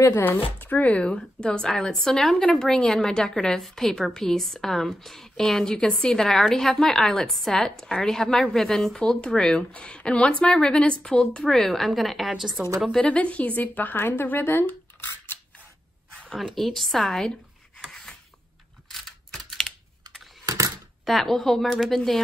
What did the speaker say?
Ribbon through those eyelets. So now I'm going to bring in my decorative paper piece, and you can see that I already have my eyelet set. I already have my ribbon pulled through. And once my ribbon is pulled through, I'm going to add just a little bit of adhesive behind the ribbon on each side. That will hold my ribbon down.